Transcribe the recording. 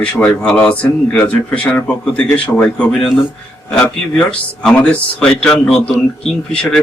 সবাই ভালো আছেন। গ্রাজুয়েট ফ্যাশনের পক্ষ থেকে সবাইকে অভিনন্দন। প্রিয় ভিউয়ার্স, আমাদের 6টা নতুন কিংফিশারের।